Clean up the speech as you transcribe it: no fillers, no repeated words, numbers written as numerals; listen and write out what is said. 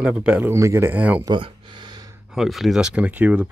We'll have a better look when we get it out, but hopefully that's going to cure the